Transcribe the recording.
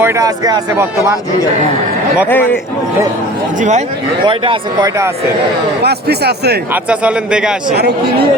কয়টা আজকে আছে বর্তমান? বর্তমান? জি ভাই। কয়টা আছে? কয়টা আছে? 5 পিস আছে। আচ্ছা চলেন দেখে আসি। আরো।